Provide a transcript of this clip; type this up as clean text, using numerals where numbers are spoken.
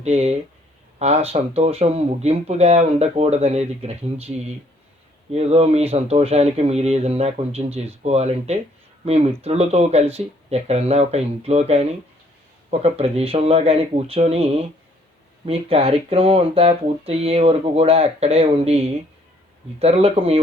అంటే ఆ సంతోషం ముగింపుగా ఉండకూడదనేది గ్రహించి, ఏదో మీ సంతోషానికి మీరు ఏదన్నా కొంచెం చేసుకోవాలంటే మీ మిత్రులతో కలిసి ఎక్కడన్నా ఒక ఇంట్లో కానీ ఒక ప్రదేశంలో కానీ కూర్చొని మీ కార్యక్రమం అంతా పూర్తయ్యే వరకు కూడా అక్కడే ఉండి ఇతరులకు మీ.